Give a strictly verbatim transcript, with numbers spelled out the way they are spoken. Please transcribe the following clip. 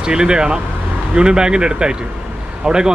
Steel India കാണാം, union ബാങ്കിന്റെ അടുത്തായിട്ട്. അവിടേക്ക്.